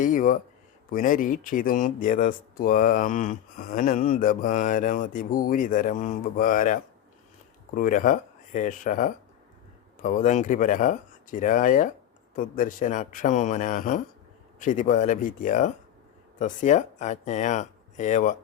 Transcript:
പുനരീക്ഷിതുമുദ്യതസ്ത്വാം ആനന്ദഭാരമതിഭൂരിതരം ബഭാര. ക്രൂരഃ ഏഷഃ ഭവദംഘ്രിപരഃ ചിരായ ത്വദ്ദർശനാക്ഷമമനാഃ ക്ഷിതിപാലഭീത്യാ തസ്യ ആജ്ഞയാ ഏവ.